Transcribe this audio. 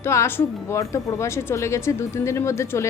তো আসুক, বর তো প্রবাসে চলে গেছে, 2-3 দিনের মধ্যে চলে।